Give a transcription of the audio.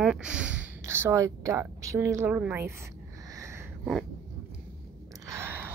So I got puny little knife.